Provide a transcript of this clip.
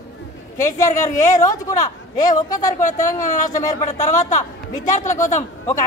కేసీఆర్ గారు ఏ రోజు కూడా ఏ ఒక్కసారి కూడా తెలంగాణ రాష్ట్రం ఏర్పడిన తర్వాత విద్యార్థుల కోసం ఒక